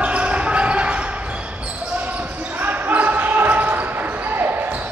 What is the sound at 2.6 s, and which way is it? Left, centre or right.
Basketball bounce, right.